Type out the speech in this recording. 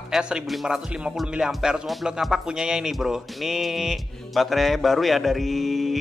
S 1550 mAh. Semua pilot ngapak punyanya ini bro. Ini baterai baru ya dari